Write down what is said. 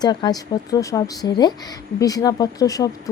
যা কাজপত্র সব সেরে বিছানাপত্র সব।